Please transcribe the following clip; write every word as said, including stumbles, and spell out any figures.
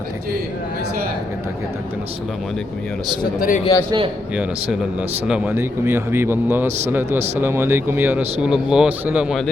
থেকে তাকিয়ে থাকতেন। আসসালামু আলাইকুম ইয়া রাসূলুল্লাহ, ইয়া রাসূলুল্লাহ, আসসালামু আলাইকুম ইয়া হাবিবাল্লাহ, আসসালাতু ওয়াসসালামু আলাইকুম ইয়া রাসূলুল্লাহ, আসসালামু।